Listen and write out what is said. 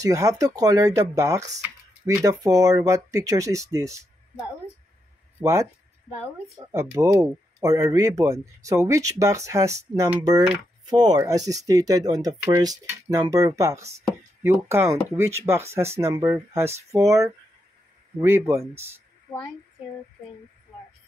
You have to color the box with the four. What pictures is this? Bows. What? Bows. A bow or a ribbon. So which box has number 4 as stated on the first number box? You count which box has 4 ribbons. 1, 2, 3, 4.